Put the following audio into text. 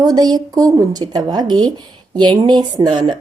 ಸೂರ್ಯೋದಯಕ್ಕೂ ಮುಂಚಿತವಾಗಿ ಎಣ್ಣೆ ಸ್ನಾನ.